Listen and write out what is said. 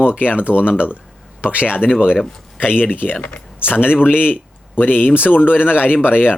ഒക്കെയാണ് തോന്നേണ്ടത്. പക്ഷേ അതിനു പകരം കൈയടിക്കുകയാണ്. സംഗതി പുള്ളി ഒരു എയിംസ് കൊണ്ടുവരുന്ന കാര്യം പറയുകയാണ്.